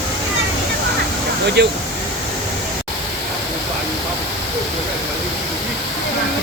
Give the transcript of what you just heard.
Mojo.